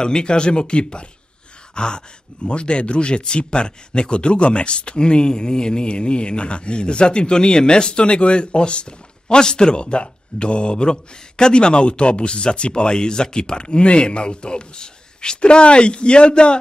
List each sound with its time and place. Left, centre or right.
0.0 s speech: left